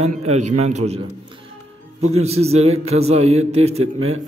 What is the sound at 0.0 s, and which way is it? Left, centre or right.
A man's voice, right.